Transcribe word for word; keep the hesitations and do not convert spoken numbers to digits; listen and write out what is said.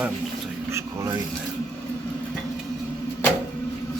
Tutaj już kolejny.